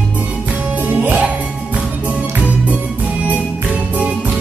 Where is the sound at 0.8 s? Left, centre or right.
Right.